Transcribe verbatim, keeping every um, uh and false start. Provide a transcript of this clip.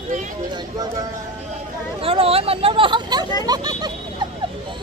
Đâu rồi, mình đâu rồi?